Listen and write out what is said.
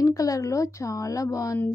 Colour లో చాలా బాగుంది.